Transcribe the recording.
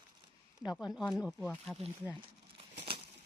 ดอกอ่อนๆอวบๆค่ะเพื่อนๆ